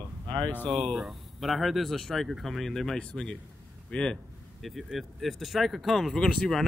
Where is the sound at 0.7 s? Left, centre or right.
Centre.